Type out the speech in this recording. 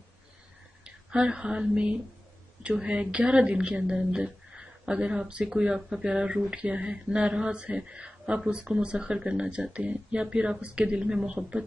हर हाल में जो है 11 दिन के अंदर अंदर अगर आपसे कोई आपका प्यारा रूठ गया है, नाराज़ है, आप उसको मुसख्खर करना चाहते हैं या फिर आप उसके दिल में मोहब्बत।